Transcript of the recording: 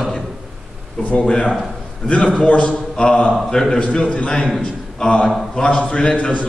Before it went out. And then, of course, there's filthy language. Colossians 3:8 tells us